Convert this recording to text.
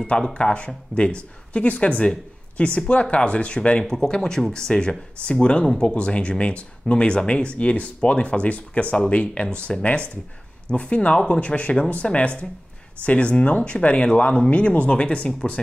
Resultado caixa deles. O que que isso quer dizer? Que se por acaso eles estiverem, por qualquer motivo que seja, segurando um pouco os rendimentos no mês a mês, e eles podem fazer isso porque essa lei é no semestre, no final, quando estiver chegando no semestre, se eles não tiverem lá no mínimo os 95%